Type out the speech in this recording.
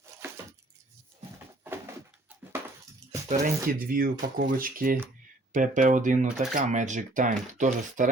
Старенькі дві упаковочки PP1, ну така Magic Time, теж старенька.